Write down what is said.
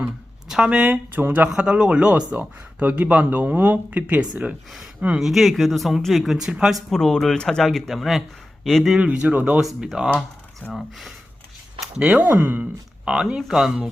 참외 종자 카탈로그를 넣었어. 더 기반 농우 PPS를. 이게 그래도 성주의 근 7, 80%를 차지하기 때문에 얘들 위주로 넣었습니다. 자, 내용은 아니까 뭐.